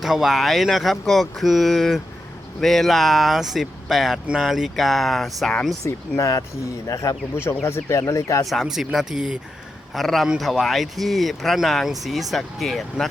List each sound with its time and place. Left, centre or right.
0.0 s speech: centre
5.8 s speech: left
7.4 s speech: left
8.4 s speech: centre